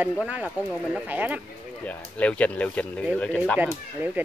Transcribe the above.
Của nó là con người mình nó khỏe lắm. Dạ, liệu trình tắm. Liệu trình.